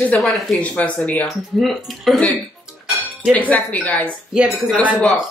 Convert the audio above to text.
Just the one fish first, Aaliyah. Look. Yeah, exactly, guys. Yeah, because what?